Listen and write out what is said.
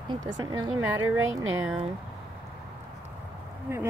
It doesn't really matter right now. It